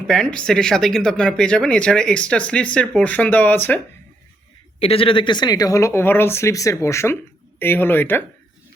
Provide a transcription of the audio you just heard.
Pant সেটের সাথে কিন্তু আপনারা পেয়ে যাবেন। এছাড়া এক্সট্রা স্লিভসের পোর্শন দেওয়া আছে। এটা যেটা দেখতেছেন, এটা হলো ওভারঅল স্লিভসের পোর্শন, এই হলো এটা।